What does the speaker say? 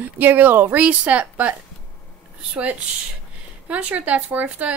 You have your little reset button switch. Not sure what that's for. If the